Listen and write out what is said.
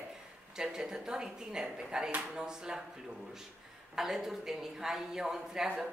Cercetătorii tineri pe care îi cunosc la Cluj, alături de Mihai, e o întreagă